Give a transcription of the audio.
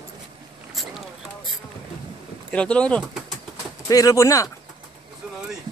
Irul, tolong Irul. Irul pun nak.